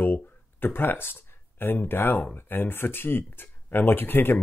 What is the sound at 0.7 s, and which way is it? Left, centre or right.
Speech, left.